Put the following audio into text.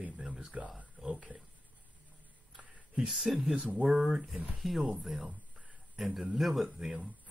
Them is God. Okay. He sent his word and healed them and delivered them.